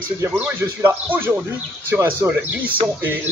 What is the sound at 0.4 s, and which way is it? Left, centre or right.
Speech, right.